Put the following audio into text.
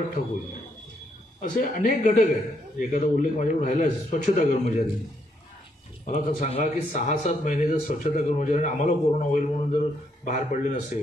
ठप होईल. असे अनेक घटक आहेत. एखादा उल्लेख माझ्याकडून राहिला आहे, स्वच्छता कर्मचारी. मला सांगा की 6-7 महिने जर स्वच्छता कर्मचारी आम्हाला कोरोना होईल म्हणून जर बाहेर पडले नसते.